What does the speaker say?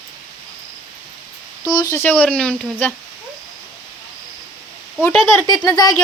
तू उसाच्या वर नेऊन ठेव जा. उठा तर तिथनं जागे.